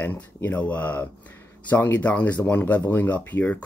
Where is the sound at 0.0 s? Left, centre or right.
Left.